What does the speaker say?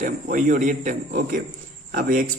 Term, ஒய்யோடைய term. Okay, அப்போ X.